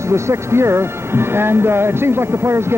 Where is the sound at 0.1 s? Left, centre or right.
Right.